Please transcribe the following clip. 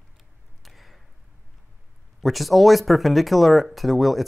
which is always perpendicular to the wheel